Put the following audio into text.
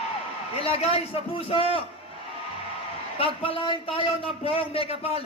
Ilagay sa puso. Pagpalain tayo ng Poong Maykapal.